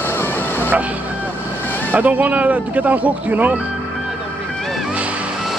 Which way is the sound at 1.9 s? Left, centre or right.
Right.